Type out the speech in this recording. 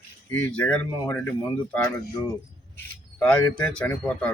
ఈ జగన్మోహన్ రెడ్డి మందు తాగొద్దు, తాగితే చనిపోతారు.